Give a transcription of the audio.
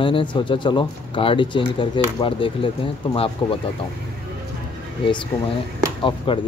मैंने सोचा चलो कार्ड ही चेंज करके एक बार देख लेते हैं, तो मैं आपको बताता हूँ। ये इसको मैंने ऑफ कर दिया।